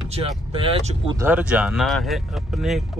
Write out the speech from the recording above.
Patch उधर जाना है अपने को।